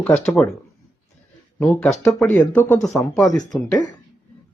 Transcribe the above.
కష్టపడు. నువ్వు కష్టపడి ఎంతో కొంత సంపాదిస్తుంటే.